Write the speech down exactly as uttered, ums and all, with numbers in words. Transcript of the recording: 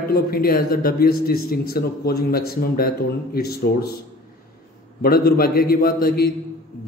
Of India has the dubious distinction of causing maximum death on its roads. बड़े दुर्भाग्य की बात है कि।